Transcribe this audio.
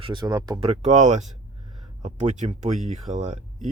Щось вона побрикалась, а потім поїхала.